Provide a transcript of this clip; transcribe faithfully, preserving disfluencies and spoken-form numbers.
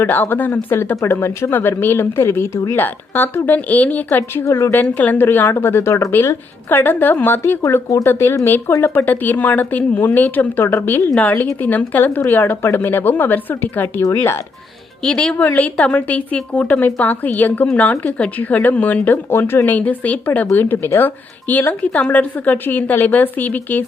அவதானம் செலுத்தப்படும் என்றும் அவர் மேலும் தெரிவித்துள்ளார். அத்துடன் ஏனைய கட்சிகளுடன் கலந்துரையாடுவது தொடர்பில் கடந்த மத்திய குழு கூட்டத்தில் மேற்கொள்ளப்பட்ட தீர்மானத்தின் முன்னேற்றம் தொடர்பில் நாளைய தினம் கலந்துரையாடப்படும் எனவும் அவர் சுட்டிக்காட்டியுள்ளார். இதேவேளை தமிழ் தேசிய கூட்டமைப்பாக இயங்கும் நான்கு கட்சிகளும் மீண்டும் ஒன்றிணைந்து செயற்பட வேண்டும் என இலங்கை தமிழரசுக் கட்சியின் தலைவர் C V K.